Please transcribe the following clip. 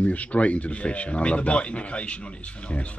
You're straight into the fish, and I love that. The bite indication on it is phenomenal.